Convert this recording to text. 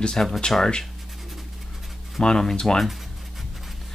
Just have a charge. Mono means one.